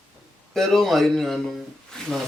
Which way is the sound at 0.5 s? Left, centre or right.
Centre.